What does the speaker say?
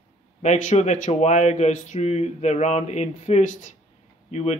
Make sure that your wire goes through the round end first. You would